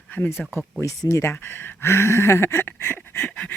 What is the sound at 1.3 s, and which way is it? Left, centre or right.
Speech, left.